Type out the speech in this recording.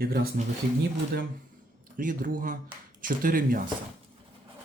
Якраз на вихідні буде. І друга 4 м'яса.